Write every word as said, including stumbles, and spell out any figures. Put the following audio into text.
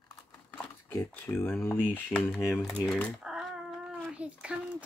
Let's get to unleashing him here. Uh, he's coming.